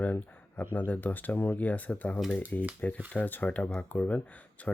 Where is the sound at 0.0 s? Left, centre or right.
Left.